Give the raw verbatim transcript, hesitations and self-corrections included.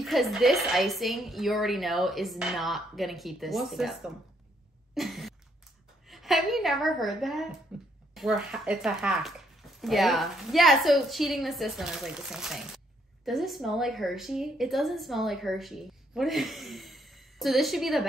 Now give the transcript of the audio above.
Because this icing, you already know, is not gonna keep this What together. system? Have you never heard that? We're ha- it's a hack. Right? Yeah. Yeah, so cheating the system is like the same thing. Does it smell like Hershey? It doesn't smell like Hershey. What is... So this should be the